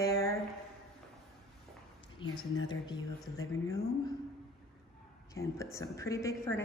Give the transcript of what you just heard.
There. And here's another view of the living room. Can put some pretty big furniture.